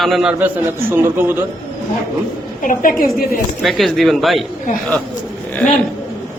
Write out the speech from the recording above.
আনেন আর বেচেন এত সুন্দর কবুতর। এটা প্যাকেজ দিয়ে দিই আজকে। প্যাকেজ দিবেন ভাই? নেন।